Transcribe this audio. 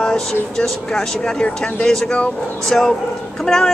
She got here 10 days ago. So come down.